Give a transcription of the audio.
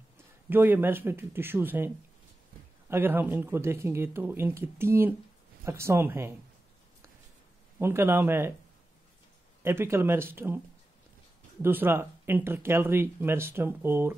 जो ये meristematic tissues हैं, अगर हम इनको देखेंगे तो इनकी तीन अकसाम हैं। उनका नाम है एपिकल मेरिस्टम, दूसरा इंटरकैलरी मेरिस्टम और